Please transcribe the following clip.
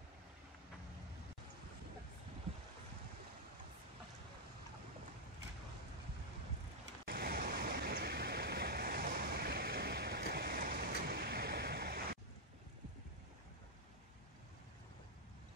(no speech)